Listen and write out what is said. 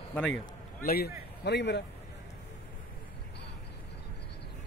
बनाइए, लाइए, बनाइए मेरा।